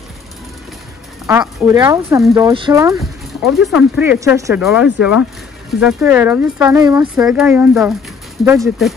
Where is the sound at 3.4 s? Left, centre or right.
Centre.